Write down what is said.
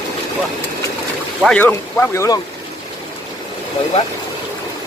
Quá dữ luôn, quá dữ luôn. Bự quá.